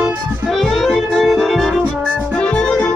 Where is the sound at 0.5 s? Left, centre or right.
Centre.